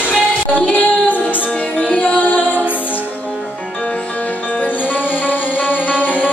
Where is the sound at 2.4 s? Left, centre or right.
Right.